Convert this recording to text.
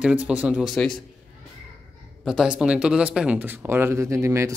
Inteira disposição de vocês para estar respondendo todas as perguntas. Horário de atendimento.